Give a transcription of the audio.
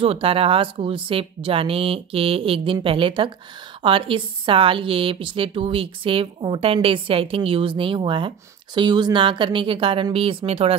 होता रहा स्कूल से जाने के एक दिन पहले तक, और इस साल ये पिछले 2 वीक से 10 डेज से I think use नहीं हुआ है। सो यूज़ ना करने के कारण भी इसमें थोड़ा।